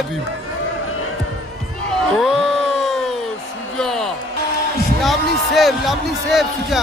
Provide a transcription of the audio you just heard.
Deep. O Suja. Lovely save, lovely save Suja.